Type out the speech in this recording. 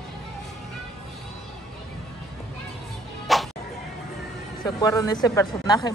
¿Se acuerdan de ese personaje?